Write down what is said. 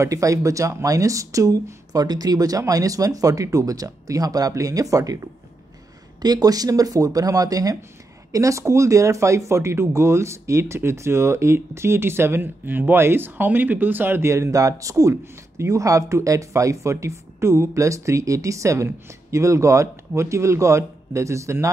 45 बचा, -2 43 बचा, -1 42 बचा, तो यहाँ पर आप लिखेंगे 42। ठीक है, question number 4 पर हम आते हैं। In a school there are 542 girls, 387 boys. How many peoples are there in that school? You have to add 542 plus 387. You will got what you will got, that is the